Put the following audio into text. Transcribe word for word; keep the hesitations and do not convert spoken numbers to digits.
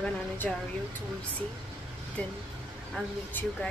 बनाने जा रही हूँ थोड़ी सी, then I meet you guys.